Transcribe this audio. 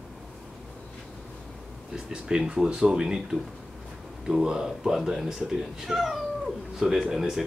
It's painful, so we need to put under anesthetic and check. So there's anesthetic.